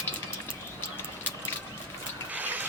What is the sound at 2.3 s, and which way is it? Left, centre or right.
Mechanisms, right.